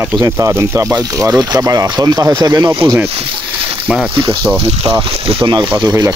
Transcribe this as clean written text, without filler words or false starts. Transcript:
Aposentada, não trabalha, parou de trabalhar, só não tá recebendo o aposento. Mas aqui, pessoal, a gente tá botando água para as ovelhas.